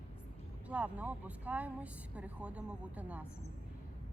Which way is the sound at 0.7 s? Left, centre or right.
Centre.